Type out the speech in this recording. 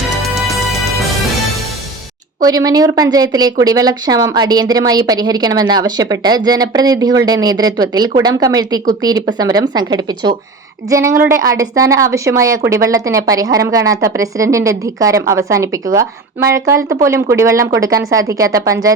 ഒരുമനയൂർ പഞ്ചായത്തിലെ കുടിവെള്ളക്ഷാമം അടിയന്തരമായി പരിഹരിക്കണമെന്നാവശ്യപ്പെട്ട് ജനപ്രതിനിധികളുടെ നേതൃത്വത്തിൽ കുടം കമിഴ്ത്തി കുത്തിയിരിപ്പ് സമരം സംഘടിപ്പിച്ചു. ജനങ്ങളുടെ അടിസ്ഥാന ആവശ്യമായ കുടിവെള്ളത്തിന് പരിഹാരം കാണാത്ത പ്രസിഡന്റിന്റെ ധിക്കാരം അവസാനിപ്പിക്കുക, മഴക്കാലത്ത് പോലും കുടിവെള്ളം കൊടുക്കാൻ സാധിക്കാത്ത പഞ്ചായത്ത്.